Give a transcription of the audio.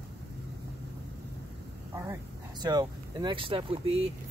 All right, so the next step would be, if